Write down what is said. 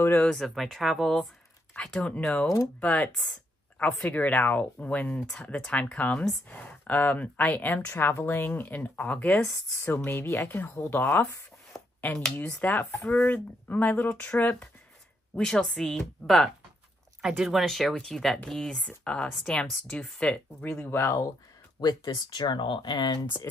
Photos of my travel. I don't know, but I'll figure it out when the time comes. I am traveling in August, so maybe I can hold off and use that for my little trip. We shall see, but I did want to share with you that these stamps do fit really well with this journal, and